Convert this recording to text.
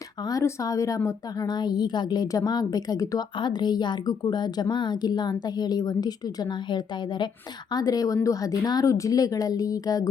6,000 ಮೊತ್ತ ಹಣ ಈಗಾಗಲೇ ಜಮಾ ಆಗಬೇಕಾಗಿತ್ತು. ಆದರೆ ಯಾರಿಗೂ ಕೂಡ ಜಮಾ ಆಗಿಲ್ಲ ಅಂತ ಹೇಳಿ ಒಂದಿಷ್ಟು ಜನ ಹೇಳ್ತಾ ಇದ್ದಾರೆ. ಆದರೆ ಒಂದು 16 ಜಿಲ್ಲೆಗಳಲ್ಲಿ ಈಗ.